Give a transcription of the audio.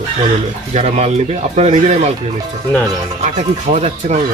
বদলে যারা মাল নেবে, আপনারা নিজেরাই মাল কিনে নিচ্ছেন? না না না। আটা কি খাওয়া যাচ্ছে না?